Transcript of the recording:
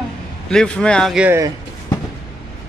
Lift में आ गया है।